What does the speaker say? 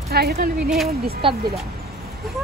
শাৰীখন পিন্ধি মোক ডিষ্টাৰ্ব দিলা।